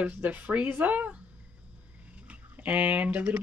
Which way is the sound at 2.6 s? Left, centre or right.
Right.